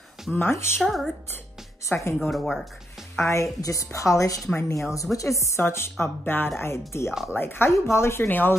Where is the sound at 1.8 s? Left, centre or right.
Left.